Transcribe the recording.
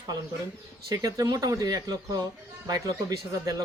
পালন করেন, সেক্ষেত্রে মোটামুটি 1 লক্ষ বা 1,20,000, 1.5 লক্ষ।